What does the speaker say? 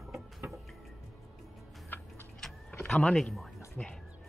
玉ねぎもありますね。